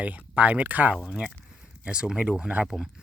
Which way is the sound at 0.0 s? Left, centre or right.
Right.